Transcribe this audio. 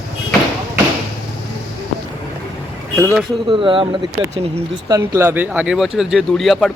Hello দর্শক দাদা, আমরা দেখতে পাচ্ছেন হিন্দুস্তান ক্লাবে আগের বছরে যে দরিয়াপাড়।